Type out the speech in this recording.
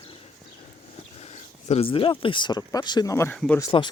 39-й, 41 номер Бориславського.